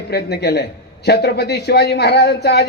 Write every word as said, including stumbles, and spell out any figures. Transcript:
प्रयत्न केलाय. छत्रपती शिवाजी महाराजांचा आज.